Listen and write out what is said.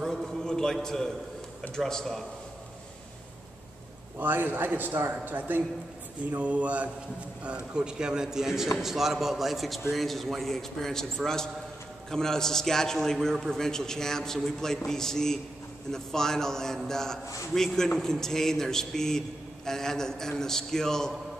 Group, who would like to address that? Well, I could start. I think, you know, Coach Kevin at the end said it's a lot about life experiences and what you experience. And for us, coming out of Saskatchewan League, we were provincial champs and we played BC in the final, and we couldn't contain their speed and the skill.